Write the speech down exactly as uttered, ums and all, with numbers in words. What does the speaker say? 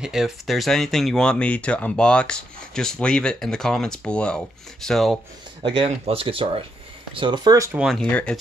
If there's anything you want me to unbox, just leave it in the comments below. So again, let's get started. So the first one here, it's